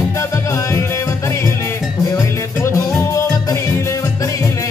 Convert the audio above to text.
Pa' que baile, matarile, que baile tubo, tubo, matarile, matarile.